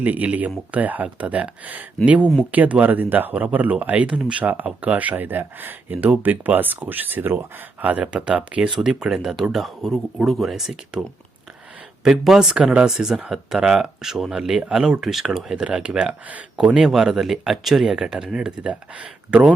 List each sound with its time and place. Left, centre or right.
0.0 s speech: right
2.0 s speech: right
7.9 s speech: right
8.8 s speech: centre
9.4 s speech: centre
12.0 s speech: centre
15.5 s speech: right
16.8 s speech: centre
17.9 s speech: centre